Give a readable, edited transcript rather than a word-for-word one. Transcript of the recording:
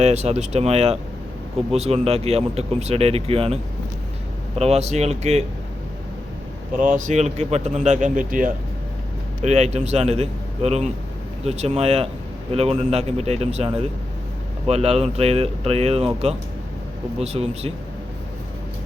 സ്വാദിഷ്ടമായ കുബൂസ് കൊണ്ടാക്കിയ മുട്ടക്കുംസ് റെഡിയായിരിക്കുകയാണ്. പ്രവാസികൾക്ക് പെട്ടെന്നുണ്ടാക്കാൻ പറ്റിയ ഒരു ഐറ്റംസാണിത്. വെറും തുച്ഛമായ വില കൊണ്ടുണ്ടാക്കാൻ പറ്റിയ ഐറ്റംസാണിത്. അപ്പോൾ എല്ലാവരും ട്രൈ ചെയ്ത് നോക്കുക കുബൂസ് കുംസി.